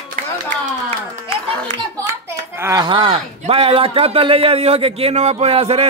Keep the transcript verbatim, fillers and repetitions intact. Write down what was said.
Este es un deporte. Este es Ajá. Vaya, la Cataleya dijo que quién no va a poder hacer eso.